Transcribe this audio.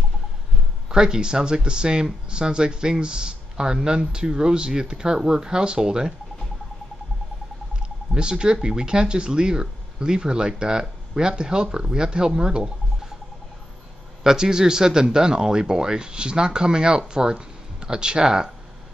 Crikey, sounds like things are none too rosy at the Cartwork household, eh? Mr. Drippy, we can't just leave her like that. We have to help her. We have to help Myrtle. That's easier said than done, Ollie boy. She's not coming out for a chat.